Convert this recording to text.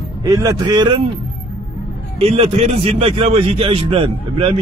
Illa tɣiren zi lmakla wa zi itɛic bnadem. Bnadem.